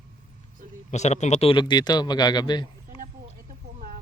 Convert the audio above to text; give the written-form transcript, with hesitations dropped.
Masarap na matulog dito magagabi. Ito na po, ito po ma'am.